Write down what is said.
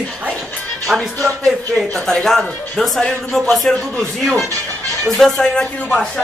A mistura perfeita, tá ligado? Dançarino do meu parceiro Duduzinho. Os dançarinos aqui no Baixada.